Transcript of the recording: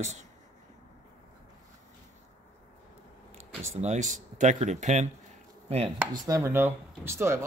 Just a nice decorative pin. Man, you just never know. We still have